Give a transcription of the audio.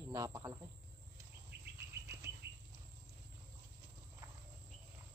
Napakalaki.